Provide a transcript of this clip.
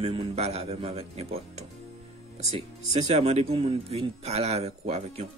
Moun pale avè m avèk nenpòt ton. Paske, sensèman, depi yon moun vin pale avèk ou avèk yon.